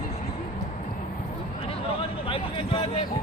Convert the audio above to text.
안에 들어가는 거 말 좀 해줘야 돼.